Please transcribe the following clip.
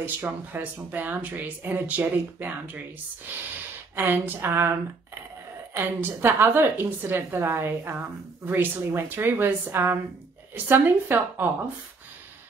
Strong personal boundaries, energetic boundaries. And the other incident that I recently went through was something felt off.